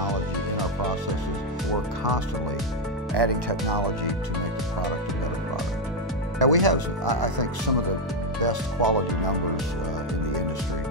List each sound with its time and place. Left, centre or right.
3.2 s speech: right
6.4 s speech: right